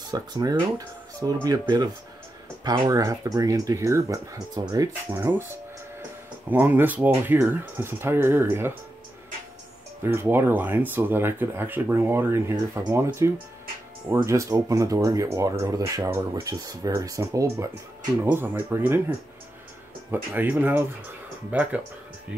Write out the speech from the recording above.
Suck some air out. So it'll be a bit of power I have to bring into here, but that's all right, it's my house. Along this wall here, this entire area, there's water lines so that I could actually bring water in here if I wanted to, or just open the door and get water out of the shower, which is very simple, but who knows, I might bring it in here. But I even have backup. If you